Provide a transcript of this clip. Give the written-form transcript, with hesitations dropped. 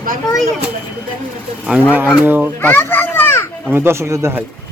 আমিও আমি দর্শকদের দেখাই।